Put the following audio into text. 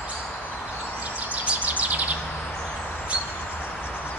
(no speech)